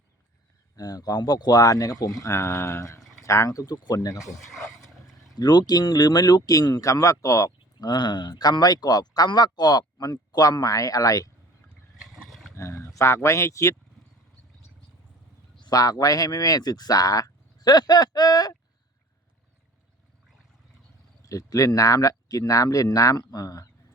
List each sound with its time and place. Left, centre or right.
0.8 s speech: left
2.2 s speech: left
4.5 s vehicle: centre
5.4 s speech: left
7.9 s speech: left
11.9 s wild animals: centre
12.3 s a sound: centre
12.5 s speech: left
15.6 s speech: left
21.2 s speech: left